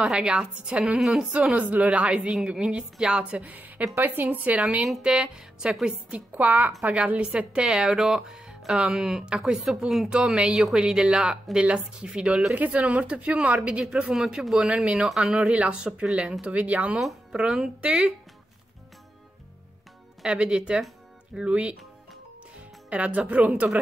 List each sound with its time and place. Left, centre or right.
0.0 s a woman's voice: centre
0.9 s speech: centre
1.5 s a woman's voice: centre
6.0 s speech: right
6.8 s a woman's voice: centre
7.6 s a woman's voice: centre
12.5 s speech: right; by 15.5 s centre
15.5 s a woman's voice: centre
16.5 s speech: right
17.0 s a woman's voice: centre
20.2 s a woman's voice: centre
22.8 s speech: centre